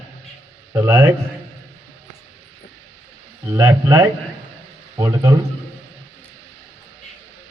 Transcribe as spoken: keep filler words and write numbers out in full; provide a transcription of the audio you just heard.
Relax. Left leg hold करून.